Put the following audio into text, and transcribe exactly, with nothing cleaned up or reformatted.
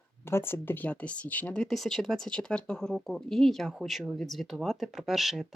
двадцять дев'яте січня дві тисячі двадцять четвертого року, і я хочу відзвітувати про перший етап.